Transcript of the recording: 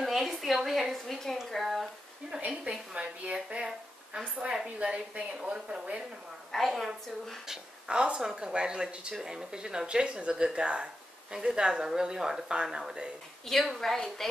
Mandy stay over here this weekend, girl. You know, anything for my BFF. I'm so happy you got everything in order for the wedding tomorrow. I am too. I also want to congratulate you too, Amy, because you know Jason's a good guy. And good guys are really hard to find nowadays. You're right.